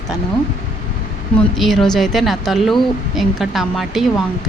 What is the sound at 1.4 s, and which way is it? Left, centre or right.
Speech, centre.